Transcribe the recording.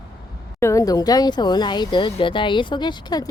농장에서 온 아이들 몇 아이 소개시켜.